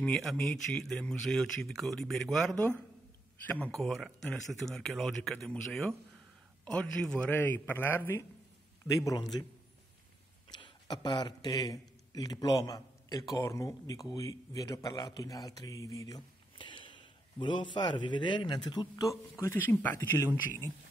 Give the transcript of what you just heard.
Miei amici del Museo Civico di Bereguardo, siamo ancora nella stazione archeologica del museo. Oggi vorrei parlarvi dei bronzi, a parte il diploma e il cornu di cui vi ho già parlato in altri video. Volevo farvi vedere innanzitutto questi simpatici leoncini.